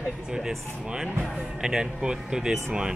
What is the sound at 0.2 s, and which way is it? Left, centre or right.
Air conditioning, centre.